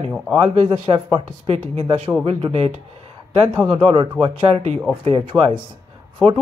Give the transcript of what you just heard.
Always the chef participating in the show will donate $10,000 to a charity of their choice. For